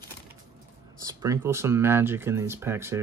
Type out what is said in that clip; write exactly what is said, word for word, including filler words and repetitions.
Sprinkle some magic in these packs here.